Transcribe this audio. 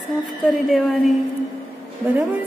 સાફ કરી દેવાની, બરાબર.